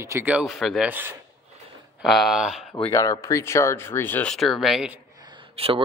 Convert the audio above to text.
To go for this, we got our precharge resistor made, so we're